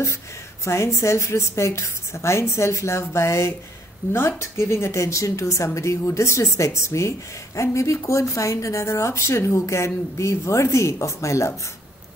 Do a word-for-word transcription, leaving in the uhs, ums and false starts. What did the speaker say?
Find self-respect, find self-love by not giving attention to somebody who disrespects me, and maybe go and find another option who can be worthy of my love.